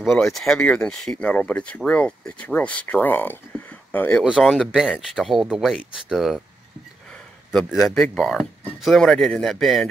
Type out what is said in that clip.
It's heavier than sheet metal, but it's real strong. It was on the bench to hold the weights, the big bar. So then what I did in that bend